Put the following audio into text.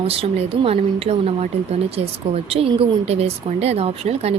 అవసరం లేదు, మనం ఇంట్లో ఉన్న వాటితోనే చేసుకోవచ్చు. ఇంగువ ఉంటే వేసుకోండి, అది ఆప్షనల్. కానీ